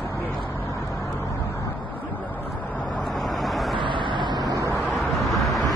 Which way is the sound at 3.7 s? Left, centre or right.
Right.